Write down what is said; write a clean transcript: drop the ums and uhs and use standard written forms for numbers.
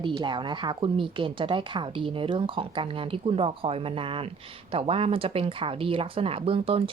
ดีแล้วนะคะ คุณมีเกณฑ์จะได้ข่าวดีในเรื่องของการงานที่คุณรอคอยมานาน แต่ว่ามันจะเป็นข่าวดีลักษณะเบื้องต้น